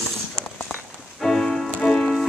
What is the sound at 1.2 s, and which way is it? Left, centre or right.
Music, centre.